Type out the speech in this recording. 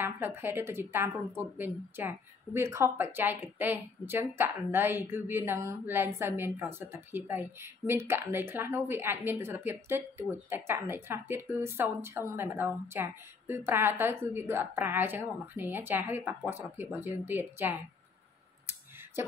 តាមផ្លូវភេទទេ ទៅជាតាមរន្ធគូទវិញចា វាខុសបច្ចេកទេស។ អញ្ចឹងករណីគឺវានឹងលែងសូវមានប្រសិទ្ធភាពហើយ។ មានករណីខ្លះនោះវាអាចមានប្រសិទ្ធភាពតិចតួច តែករណីខ្លះទៀតគឺសូន្យឈឹងតែម្ដងចា គឺប្រើទៅគឺវាដូចអត់ប្រើអញ្ចឹងបងប្អូនគ្នាចា ហើយវាប៉ះពាល់សុខភាពរបស់យើងទៀតចា។